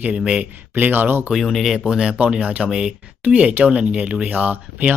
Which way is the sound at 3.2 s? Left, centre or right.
Right.